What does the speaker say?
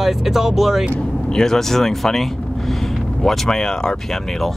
Guys, it's all blurry. You guys want to see something funny? Watch my RPM needle.